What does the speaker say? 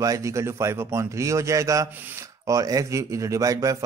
Y equal to 5/3 हो जाएगा और x divide by.